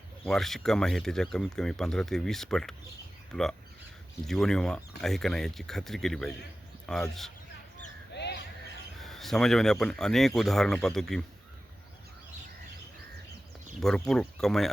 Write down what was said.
वार्षिक कमाई आहे त्याच्या कमीत कमी 15 ते 20 पट आपला जीवनविमा आहे का नाही याची खात्री केली पाहिजे. आज समाजामध्ये आपण अनेक उदाहरणं पाहतो की भरपूर कमाई.